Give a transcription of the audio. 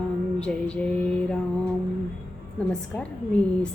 जय जय राम. नमस्कार, मी.